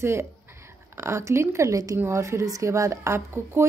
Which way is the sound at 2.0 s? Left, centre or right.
Right.